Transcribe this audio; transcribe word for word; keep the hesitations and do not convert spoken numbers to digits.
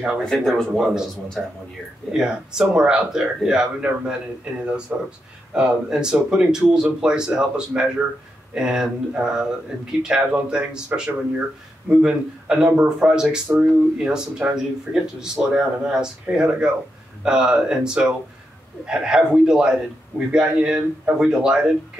I think there How we can win for folks. was one of those one time, one year. Yeah. Yeah, somewhere out there. Yeah. Yeah, we've never met any, any of those folks. Um, and so putting tools in place that help us measure and, uh, and keep tabs on things, especially when you're moving a number of projects through, you know, sometimes you forget to slow down and ask, hey, how'd it go? Uh, and so ha- have we delighted? We've got you in. Have we delighted?